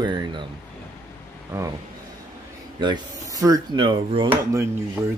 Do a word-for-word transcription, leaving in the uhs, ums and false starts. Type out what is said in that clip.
Wearing them. Oh. You're like, frick no, bro. I'm not letting you wear